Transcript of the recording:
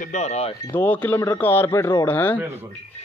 سدھا راہ اے۔ 2 kilometre carpet road ہے۔ بالکل۔